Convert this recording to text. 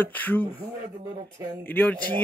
Truth. Who are the little 10? You know,